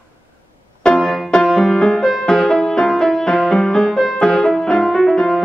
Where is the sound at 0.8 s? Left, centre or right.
Centre.